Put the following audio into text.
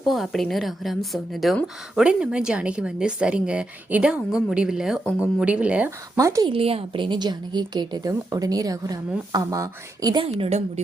போ அப்படின்னு ரகுராம் சொன்னதும் உடனே நம்ம ஜானகி வந்து சரிங்க, இதான் உங்கள் முடிவில் மாற்றம் இல்லையா அப்படின்னு ஜானகி கேட்டதும் உடனே ரகுராமும் ஆமாம் இதான் என்னோட முடிவு.